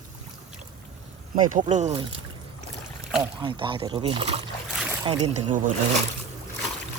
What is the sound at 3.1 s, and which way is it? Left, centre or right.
Speech, centre.